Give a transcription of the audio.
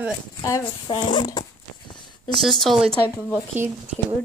I have a friend. This is totally type of book he would.